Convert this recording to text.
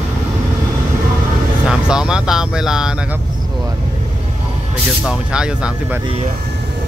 32มาตามเวลานะครับ ส่วน 1.2 ช้าอยู่ 30 นาที